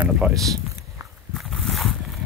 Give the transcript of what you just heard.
The place.